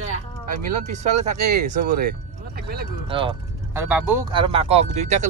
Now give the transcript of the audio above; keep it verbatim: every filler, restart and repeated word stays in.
আৰু মিলন পিছফালে থাকেই চবৰে। অ, আৰু বাবুক আৰু মাকক দুইটাকে।